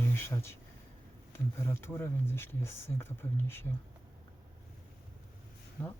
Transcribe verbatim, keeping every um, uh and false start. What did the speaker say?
Zmniejszać temperaturę, więc jeśli jest sync, to pewnie się. No.